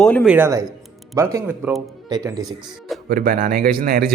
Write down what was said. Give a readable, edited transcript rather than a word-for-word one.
പോലും വീഴാതായി. Bulking with bro day 26. ഒരു ബനാനയും കഴിച്ച് നേരെ.